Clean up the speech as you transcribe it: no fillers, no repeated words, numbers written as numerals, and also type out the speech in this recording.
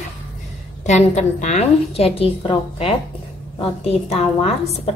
Dan kentang jadi kroket roti tawar.